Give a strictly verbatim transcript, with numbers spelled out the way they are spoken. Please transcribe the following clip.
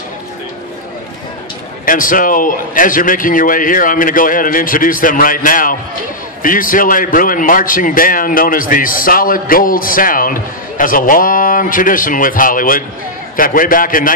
And so, as you're making your way here, I'm gonna go ahead and introduce them right now. The U C L A Bruin Marching Band, known as the Solid Gold Sound, has a long tradition with Hollywood. In fact, way back in